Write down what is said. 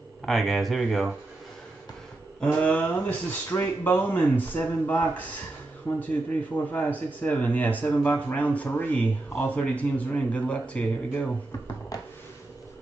All right, guys, here we go. This is straight Bowman, 7 box. 1, 2, 3, 4, 5, 6, 7. Yeah, 7 box round 3. All 30 teams are in. Good luck to you. Here we go.